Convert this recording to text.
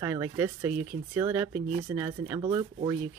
Like this, so you can seal it up and use it as an envelope, or you